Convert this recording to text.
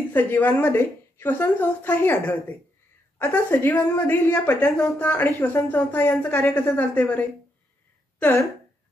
सजीवांमध्ये श्वसन संस्थाही आढळते. आता सजीवांमधील या पचन संस्था आणि श्वसन संस्था यांचं कार्य कसं चालते बरे? तर